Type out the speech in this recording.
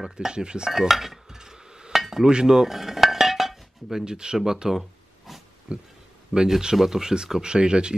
Praktycznie wszystko luźno. Będzie trzeba to wszystko przejrzeć i